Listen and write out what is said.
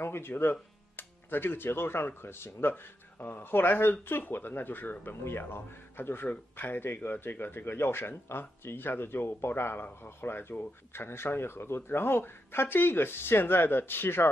他们会觉得在这个节奏上是可行的。后来他最火的那就是本牧野了，他就是拍这个药神啊，就一下子就爆炸了，后来就产生商业合作。然后他这个现在的72。